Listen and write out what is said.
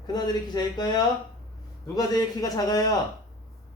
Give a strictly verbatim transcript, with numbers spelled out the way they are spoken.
큰아들이 키 제일 커요? 누가 제일 키가 작아요?